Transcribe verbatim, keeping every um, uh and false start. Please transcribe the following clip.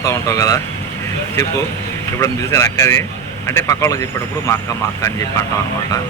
ఉంటావు కదా, చెప్పు. ఎప్పుడన్నా పిలిచాను అక్కని అంటే పక్క వాళ్ళకి చెప్పేటప్పుడు మా అక్క మా అక్క అని చెప్పి అంటాం అనమాట.